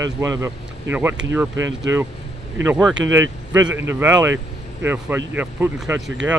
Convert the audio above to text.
One of the, what can Europeans do? Where can they visit in the valley if Putin cuts your gas?